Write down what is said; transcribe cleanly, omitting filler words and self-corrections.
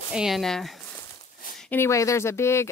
And anyway, there's a big